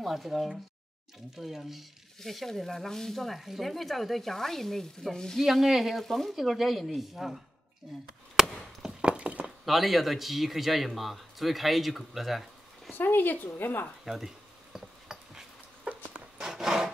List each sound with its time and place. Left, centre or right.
0.0 s speech: centre
5.4 s speech: centre
8.4 s chop: centre
9.0 s a sound: right
9.7 s speech: centre
12.9 s a woman's voice: left
14.0 s insect: centre
16.1 s rub: centre